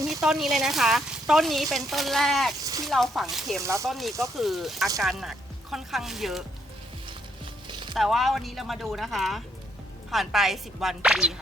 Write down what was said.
ที่ต้นนี้เลยนะคะ ต้นนี้เป็นต้นแรกที่เราฝังเข็มแล้วต้นนี้ก็คืออาการหนักค่อนข้างเยอะ แต่ว่าวันนี้เรามาดูนะคะ ผ่านไป 10 วันพอดีค่ะ